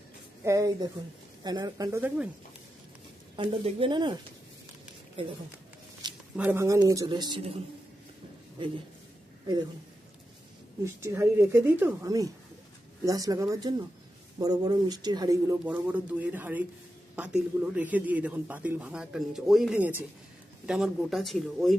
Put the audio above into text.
এই দেখুন এনার কাণ্ড দেখবেন, কাণ্ড দেখবেন এনার। এই দেখুন ভাড় ভাঙা নিয়ে চলে এসেছি। দেখুন এই যে, এই দেখুন মিষ্টির হাঁড়ি রেখে দিই তো আমি গাছ লাগাবার জন্য, বড় বড় মিষ্টির হাঁড়িগুলো, বড় বড় দইয়ের হাঁড়ি পাতিলগুলো রেখে দিয়ে দেখুন পাতিল ভাঙা একটা নিচে ওই ভেঙেছে, এটা আমার গোটা ছিল ওই।